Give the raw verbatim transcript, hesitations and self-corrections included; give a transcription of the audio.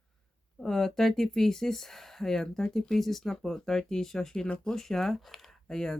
Uh, thirty pieces. Ayan, thirty pieces na po. thirty sachet na po siya. Ayan.